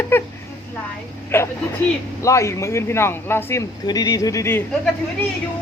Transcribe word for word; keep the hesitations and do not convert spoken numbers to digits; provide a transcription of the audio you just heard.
หลายเป็นทุกที่ รออีกมืออื่นพี่น้องรอซิม ถือดีๆถือดี เออกระถือดีอยู่